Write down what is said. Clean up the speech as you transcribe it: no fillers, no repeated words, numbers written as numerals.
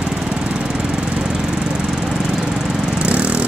(no speech)